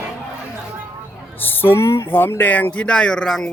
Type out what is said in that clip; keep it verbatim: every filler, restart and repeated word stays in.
ซุ้มหอมแดงที่ได้ราง